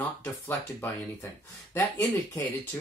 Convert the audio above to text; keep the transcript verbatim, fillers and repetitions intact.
Not deflected by anything. That indicated to